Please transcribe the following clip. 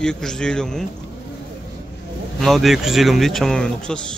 250 мың. Мынау да 250 мың дейді, шамамен ұқсас.